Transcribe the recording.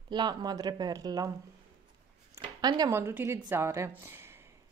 La madreperla. Andiamo ad utilizzare.